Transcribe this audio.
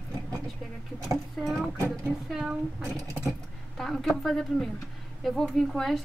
Deixa eu pegar aqui o pincel, cadê o pincel? Aqui. Tá? O que eu vou fazer primeiro? Eu vou vir com esta